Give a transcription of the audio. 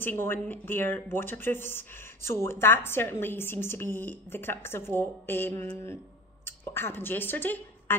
On their waterproofs. So that certainly seems to be the crux of what happened yesterday.